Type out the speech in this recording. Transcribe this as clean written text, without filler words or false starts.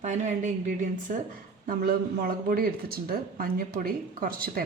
അപ്പം അതിന് വേണ്ട ഇൻഗ്രീഡിയൻസ് നമ്മൾ മുളക് പൊടി എടുത്തിട്ടുണ്ട്, മഞ്ഞൾപ്പൊടി, കുറച്ച്.